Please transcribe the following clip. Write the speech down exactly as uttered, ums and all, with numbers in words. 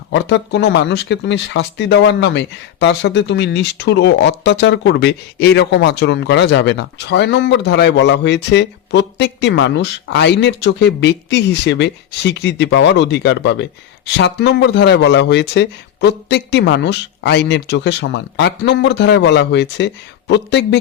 অর্থাৎ কোনো মানুষকে তুমি শাস্তি দেওয়ার নামে তার সাথে তুমি নিষ্ঠুর ও অত্যাচার করবে, এই রকম আচরণ করা যাবে না। ছয় নম্বর ধারায় বলা হয়েছে, প্রত্যেকটি মানুষ আইনের চোখে ব্যক্তি হিসেবে স্বীকৃতি পাওয়ার অধিকার পাবে। সাত নম্বর ধারায় বলা হয়েছে, প্রত্যেকটি মানুষ আইনের চোখে সমান। আট নম্বর ধারায় বলা হয়েছে, প্রত্যেক।